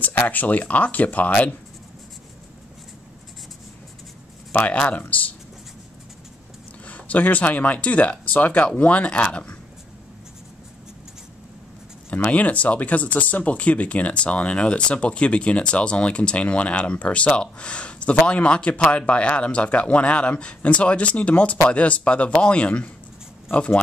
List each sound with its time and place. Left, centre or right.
0.0 s speech: left
4.5 s speech: left
6.9 s speech: left
12.1 s speech: left